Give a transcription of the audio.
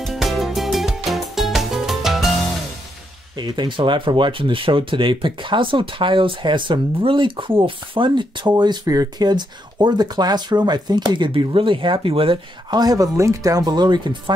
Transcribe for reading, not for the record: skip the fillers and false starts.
Hey, thanks a lot for watching the show today. PicassoTiles has some really cool, fun toys for your kids or the classroom. I think you could be really happy with it. I'll have a link down below where you can find